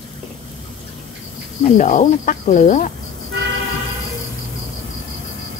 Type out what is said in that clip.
Nó đổ, nó tắt lửa.